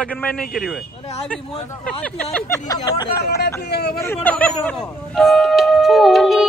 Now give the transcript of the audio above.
લગ્નમાં નહીં કરી હોય. અરે આવી મોજ આથી હારી કરી હતી આપણે તો.